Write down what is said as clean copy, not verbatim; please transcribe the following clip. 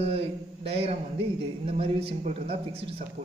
Diagram வந்து இது இந்த மாதிரி சிம்பிள் இருந்தால் ஃபிக்ஸ்டு சப்போர்ட்.